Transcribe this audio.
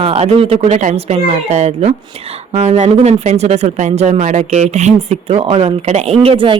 ಅದ್ರ ಜೊತೆ ಕೂಡ ಟೈಮ್ ಸ್ಪೆಂಡ್ ಮಾಡ್ತಾ ಇದ್ಲು. ನನಗೂ ನನ್ನ ಫ್ರೆಂಡ್ಸ್ ಜೊತೆ ಸ್ವಲ್ಪ ಎಂಜಾಯ್ ಮಾಡೋಕ್ಕೆ ಟೈಮ್ ಸಿಕ್ತು. ಅವಳು ಒಂದು ಕಡೆ ಎಂಗೇಜ್ ಆಗಿ.